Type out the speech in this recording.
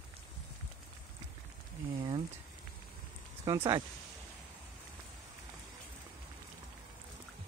And let's go inside.